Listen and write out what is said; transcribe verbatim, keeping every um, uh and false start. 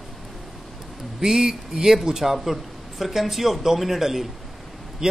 B ये पूछा आपको frequency of dominant allele. ये।